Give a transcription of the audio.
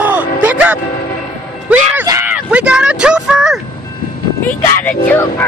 Back up! We got a twofer! We got a twofer!